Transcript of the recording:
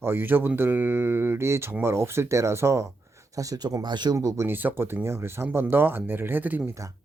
유저분들이 정말 없을 때라서 사실 조금 아쉬운 부분이 있었거든요. 그래서 한 번 더 안내를 해드립니다.